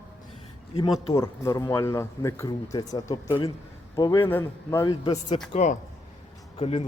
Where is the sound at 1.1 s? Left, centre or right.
Centre.